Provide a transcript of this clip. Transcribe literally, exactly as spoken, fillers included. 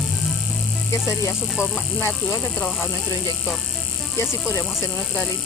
Que sería su forma natural de trabajar nuestro inyector. Y así podríamos hacer nuestra limpieza.